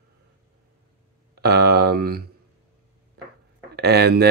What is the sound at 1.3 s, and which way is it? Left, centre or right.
Speech, right.